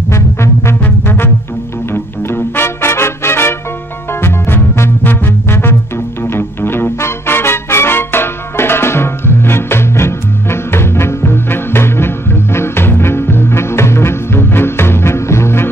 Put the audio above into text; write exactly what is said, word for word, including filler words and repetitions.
(no speech)